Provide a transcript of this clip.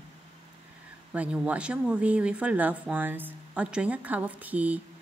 When you watch a movie with your loved ones or drink a cup of tea,